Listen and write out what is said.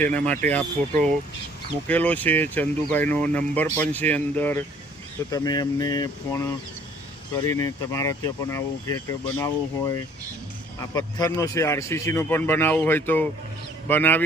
એના માટે આ ફોટો મૂકેલો છે. ચંદુભાઈનો નંબર પણ છે અંદર, તો તમે એમને ફોન કરીને તમારા ત્યાં પણ આવો ગેટ બનાવવો હોય, આ પથ્થરનો છે, આરસીસીનો પણ બનાવવો હોય તો બનાવી.